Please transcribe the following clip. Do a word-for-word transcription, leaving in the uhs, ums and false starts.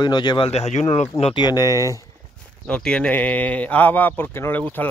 Hoy no lleva el desayuno, no, no tiene, no tiene haba porque no le gustan.